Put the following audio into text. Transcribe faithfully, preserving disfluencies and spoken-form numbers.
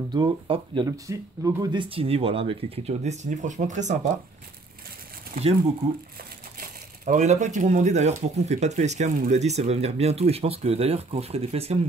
Dos, hop, il y a le petit logo Destiny, voilà, avec l'écriture Destiny, franchement très sympa. J'aime beaucoup. Alors il y en a plein qui vont demander d'ailleurs pourquoi on fait pas de facecam, on vous l'a dit, ça va venir bientôt et je pense que d'ailleurs quand je ferai des facecam,